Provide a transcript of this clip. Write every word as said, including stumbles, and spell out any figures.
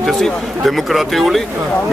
დემოკრატიული.